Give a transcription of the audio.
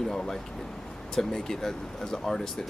Like to make it as an artist.